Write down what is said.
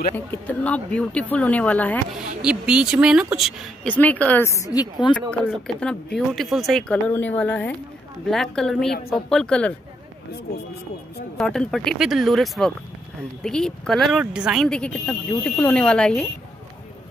कितना ब्यूटीफुल होने वाला है ये। बीच में ना कुछ इसमें एक ये कौन सा कलर, कितना ब्यूटीफुल सा ये कलर होने वाला है। ब्लैक कलर में ये purple colour, cotton पट्टी with Lurex work. देखिए कलर और डिजाइन देखिए कितना ब्यूटीफुल होने वाला है ये।